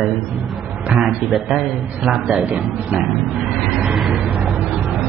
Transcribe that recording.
ផាជីវិតទៅស្លាប់ទៅទៀតណា។